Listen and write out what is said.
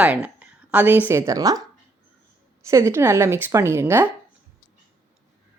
எண்ணெய் அதையும் சேர்த்துடலாம். சேர்த்துட்டு நல்லா மிக்ஸ் பண்ணிடுங்க.